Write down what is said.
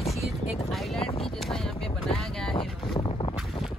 चीज एक आइलैंड की जैसा यहाँ पे बनाया गया है।